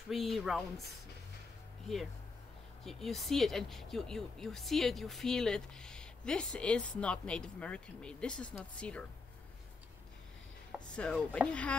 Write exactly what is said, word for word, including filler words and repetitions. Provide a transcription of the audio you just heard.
Three rounds here. You, you see it and you, you, you see it, you feel it. This is not Native American made. This is not cedar. So when you have